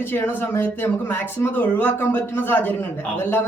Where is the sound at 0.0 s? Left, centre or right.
Left.